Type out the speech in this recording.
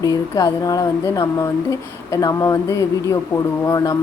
இருக்குது, அதனால வந்து நம்ம வந்து வீடியோ போடுவோம். நம்ம.